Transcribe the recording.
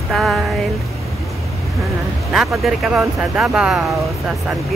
Style. Na ako diri karon sa Davao, sa San.